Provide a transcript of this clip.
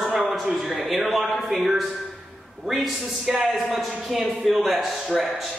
What I want you is you're going to interlock your fingers, reach the sky as much as you can, feel that stretch.